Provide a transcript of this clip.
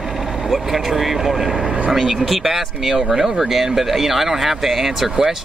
What country were you born in? I mean, you can keep asking me over and over again, but, you know, I don't have to answer questions.